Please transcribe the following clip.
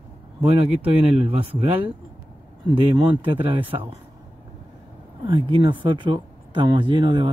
Bueno, aquí estoy en el basural de Monte Atravesado. Aquí nosotros estamos llenos de basura.